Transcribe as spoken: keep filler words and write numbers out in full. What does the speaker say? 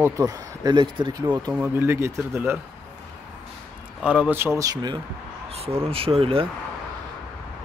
Motor elektrikli otomobili getirdiler. Araba çalışmıyor. Sorun şöyle.